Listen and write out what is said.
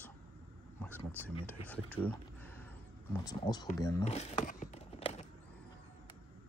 Maximal 10 Meter Effekte. Mal zum Ausprobieren, ne?